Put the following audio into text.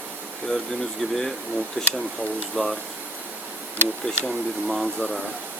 Gördüğünüz gibi muhteşem havuzlar, muhteşem bir manzara.